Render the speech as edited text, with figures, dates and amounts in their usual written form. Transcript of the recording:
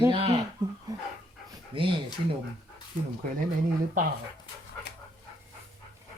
ยาก นี่พี่หนุ่ม พี่หนุ่มเคยเล่นไอ้นี่หรือเปล่า?